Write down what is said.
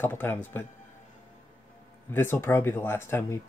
Couple times, but this will probably be the last time we